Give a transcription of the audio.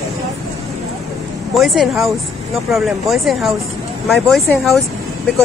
Boys in house, no problem. Boys in house. My boys in house, because.